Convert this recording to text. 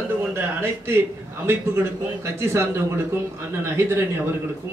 கலந்து கொண்ட அனைத்து அமைப்புகளுக்கும் கட்சி சார்ந்தவங்களுக்கும் அண்ணன் ஹைதரணி அவர்களுக்கும்.